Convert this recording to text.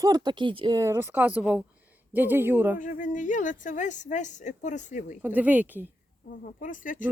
Сорт такий розказував дядя Юра. Може, ви не їли, це весь порослівий. Подиви, який. Ага, порослячок.